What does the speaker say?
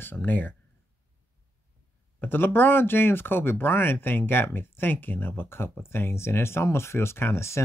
From there. But the LeBron James Kobe Bryant thing got me thinking of a couple things, and it almost feels kind of